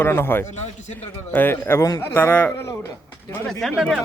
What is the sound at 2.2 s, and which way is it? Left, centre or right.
Speech, left.